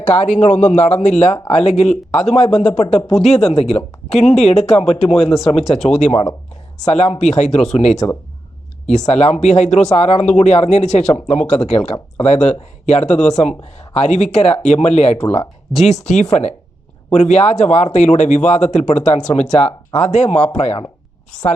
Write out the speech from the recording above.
കാര്യങ്ങളൊന്നും നടന്നില്ല, അല്ലെങ്കിൽ അതുമായി ബന്ധപ്പെട്ട് പുതിയതെന്തെങ്കിലും കിണ്ടി എടുക്കാൻ പറ്റുമോ എന്ന് ശ്രമിച്ച ചോദ്യമാണ് സലാം പി ഹൈദ്രോസ് ഉന്നയിച്ചത്. ഈ സലാം പി ഹൈദ്രോസ് ആരാണെന്ന് കൂടി അറിഞ്ഞതിന് ശേഷം നമുക്കത് കേൾക്കാം. അതായത് ഈ അടുത്ത ദിവസം അരുവിക്കര MLA ആയിട്ടുള്ള ജി സ്റ്റീഫനെ ഒരു വ്യാജ വാർത്തയിലൂടെ വിവാദത്തിൽപ്പെടുത്താൻ ശ്രമിച്ച അതേ മാപ്രയാണ്.